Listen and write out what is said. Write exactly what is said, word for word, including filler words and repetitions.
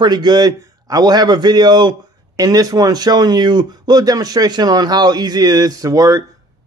Pretty good. I will have a video in this one showing you a little demonstration on how easy it is to work.